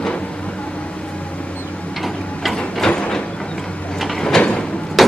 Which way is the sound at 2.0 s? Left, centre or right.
Centre.